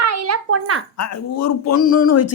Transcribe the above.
இல்ல பொண்ணா? ஒரு பொண்ணுன்னு வச்சு.